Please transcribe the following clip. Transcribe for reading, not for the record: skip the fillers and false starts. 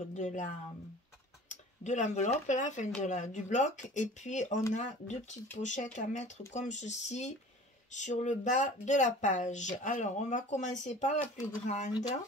De l'enveloppe, là, enfin du bloc. Et puis on a deux petites pochettes à mettre comme ceci sur le bas de la page. Alors on va commencer par la plus grande.